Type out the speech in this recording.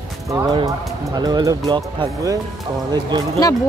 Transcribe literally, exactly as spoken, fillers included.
এবার ভালো ভালো ব্লগ থাকবে তোমাদের জন্য। না।